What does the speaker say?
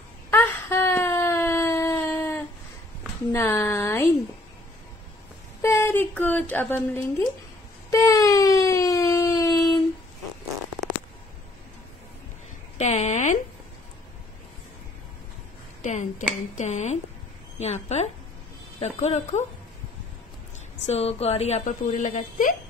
आहा, 9। Very good. अब हम लेंगे 10 10 10 10 10। यहाँ पर रखो रखो। सो गौरी यहाँ पर पूरे लगाते।